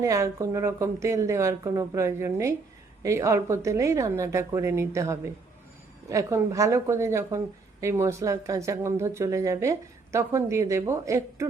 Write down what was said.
আর কোনো রকম তেল দেওয়ার কোনো প্রয়োজন নেই, এই অল্প তেলেই রান্নাটা করে নিতে হবে। এখন ভালো করে যখন এই মশলার কাঁচা গন্ধ চলে যাবে তখন দিয়ে দেব একটু।